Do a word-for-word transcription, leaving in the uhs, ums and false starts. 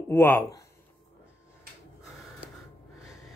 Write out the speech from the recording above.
Wow.